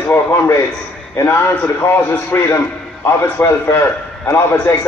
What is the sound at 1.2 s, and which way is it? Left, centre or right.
A man's voice, left.